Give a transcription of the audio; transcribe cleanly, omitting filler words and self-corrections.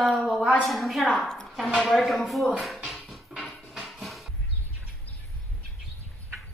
我切成片了，先到过来蒸熟。